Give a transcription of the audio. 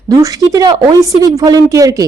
দুষ্কৃতীরা ওই সিভিক ভলেন্টিয়ারকে।